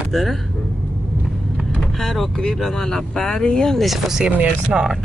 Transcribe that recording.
Där. Här åker vi bland alla bergen. Ni ska få se mer snart.